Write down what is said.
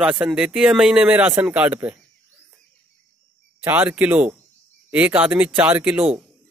Ration देती है महीने में राशन कार्ड पे, 4 किलो, एक आदमी 4 किलो।